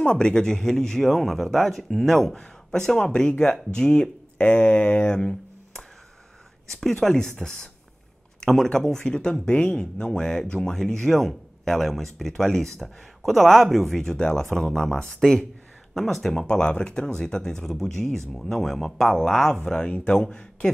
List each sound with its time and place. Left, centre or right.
0.0 s speech: centre
6.8 s speech: centre
8.4 s a sound: centre
8.6 s speech: centre
19.5 s speech: centre